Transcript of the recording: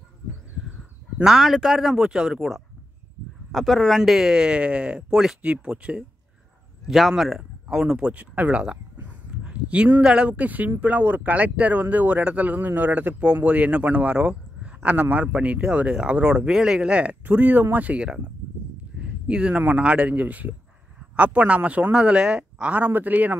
4 car தான் போச்சு அவர் கூட. அப்புறம் 2 போலீஸ் ஜீப் போச்சு, ஜாமர் ஒன்று போச்சு, அவ்வளோதான். இந்த அளவுக்கு சிம்பிளாக ஒரு கலெக்டர் வந்து ஒரு இடத்துல இருந்து இன்னொரு இடத்துக்கு போகும்போது என்ன பண்ணுவாரோ அந்த மாதிரி பண்ணிவிட்டு அவர் அவரோட வேலைகளை துரிதமாக செய்கிறாங்க. இது நம்ம நாடறிஞ்ச விஷயம். அப்போ நம்ம சொன்னதில் ஆரம்பத்திலேயே நம்ம.